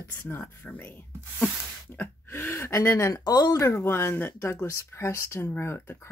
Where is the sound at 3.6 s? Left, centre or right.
Left.